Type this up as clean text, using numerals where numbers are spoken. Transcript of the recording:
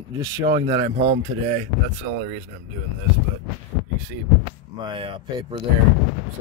Just showing that I'm home today. That's the only reason I'm doing this, but you see my paper there.